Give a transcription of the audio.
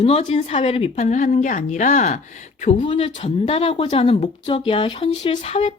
무너진 사회를 비판을 하는 게 아니라 교훈을 전달하고자 하는 목적이야. 현실 사회.